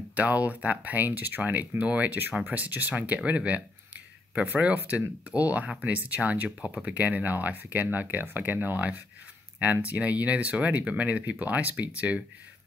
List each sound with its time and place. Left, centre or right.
0.1 s speech: right